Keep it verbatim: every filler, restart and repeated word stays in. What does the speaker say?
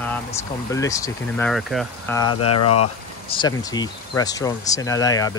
Um, it's gone ballistic in America. Uh, there are seventy restaurants in L A, I believe.